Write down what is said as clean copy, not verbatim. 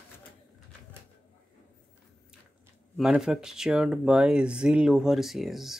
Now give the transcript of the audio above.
Manufactured by Zeal Overseas.